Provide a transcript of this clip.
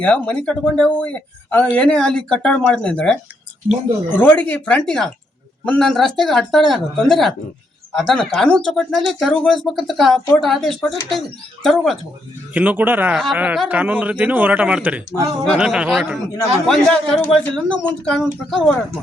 ಯಾವ ಮನೆ ಕಟ್ಕೊಂಡೆವು, ಏನೇ ಅಲ್ಲಿ ಕಟ್ಟಡ ಮಾಡಿದ್ನಿ ಅಂದರೆ ರೋಡಿಗೆ ಫ್ರಂಟಿಗೆ ಆಗುತ್ತೆ, ಮುಂದೆ ನನ್ನ ರಸ್ತೆಗೆ ಅಡೆತಡೆ ಆಗುತ್ತೆ, ತೊಂದರೆ ಆಗ್ತದೆ. ಅದನ್ನು ಕಾನೂನು ಚೌಕಟ್ಟಿನಲ್ಲಿ ತೆರವುಗೊಳಿಸ್ಬೇಕಂತ ಕೋರ್ಟ್ ಆದೇಶ ಕೊಟ್ಟರೆ ತೆರವುಗೊಳಿಸ್ಬೇಕು. ಇನ್ನೂ ಕೂಡ ಕಾನೂನು ರೀತಿನೂ ಹೋರಾಟ ಮಾಡ್ತೀರಿ? ಹೋರಾಟ. ಒಂದೇ ತೆರವುಗೊಳಿಸಿಲ್ಲ ಅಂದ್ರೆ ಮುಂದೆ ಕಾನೂನು ಪ್ರಕಾರ ಹೋರಾಟ ಮಾಡ್ತೀವಿ.